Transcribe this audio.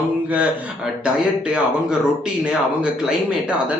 அவங்க டயட்டு, அவங்க ரொட்டீனு, அவங்க கிளைமேட்டு.